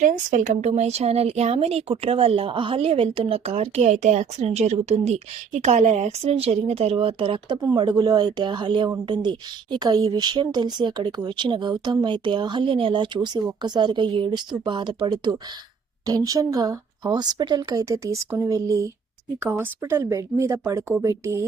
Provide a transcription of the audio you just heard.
Friends, welcome to my channel. Yamini కుట్ర వల్ల అహల్య వెళ్తున్న కార్కి అయితే యాక్సిడెంట్ జరుగుతుంది. ఇక అలా యాక్సిడెంట్ జరిగిన తర్వాత రక్తపు మడుగులో అయితే అహల్య ఉంటుంది. ఇక ఈ విషయం తెలిసి అక్కడికి వచ్చిన గౌతమ్ అయితే అహల్యని అలా చూసి ఒక్కసారిగా ఏడుస్తూ బాధపడుతూ టెన్షన్గా హాస్పిటల్కి అయితే తీసుకుని వెళ్ళి ఇక హాస్పిటల్ బెడ్ మీద పడుకోబెట్టి.